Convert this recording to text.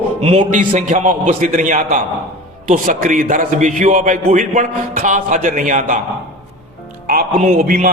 મોટી સંખ્યામાં ઉપસ્થિત રહ્યા હતા. તો સક્રિય ધારાસભ્ય શિવાભાઈ ગોહિલ પણ ખાસ હાજર રહ્યા હતા. આપનું અભિમાન.